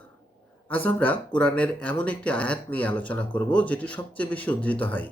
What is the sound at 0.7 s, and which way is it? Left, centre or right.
Speech, centre.